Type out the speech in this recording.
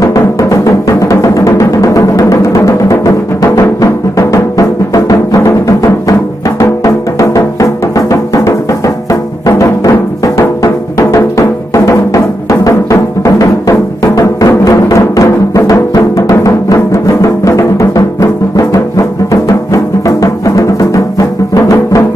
(no speech)